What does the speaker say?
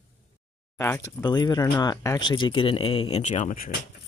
In fact, believe it or not, I actually did get an A in geometry.